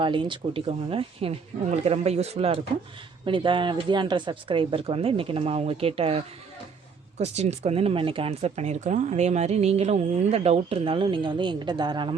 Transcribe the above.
1/4 inch கூட்டிக்கோங்க. உங்களுக்கு ரொம்ப யூஸ்ஃபுல்லாக இருக்கும். வினிதா வித்யான்ற சப்ஸ்கிரைபருக்கு வந்து இன்றைக்கி நம்ம அவங்க கேட்ட கொஸ்டின்ஸ்க்கு வந்து நம்ம இன்றைக்கி ஆன்சர் பண்ணியிருக்கிறோம். அதே மாதிரி நீங்களும் எந்த டவுட் இருந்தாலும் நீங்கள் வந்து என்கிட்ட தாராளமாக.